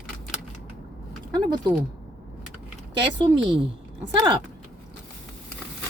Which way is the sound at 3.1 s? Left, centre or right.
Centre.